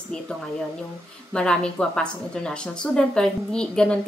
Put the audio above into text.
Dito ngayon. Yung maraming pumapasok international student pero hindi ganun.